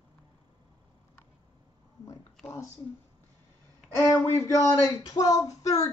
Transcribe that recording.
Mike Bossy. And we've got a 12-13.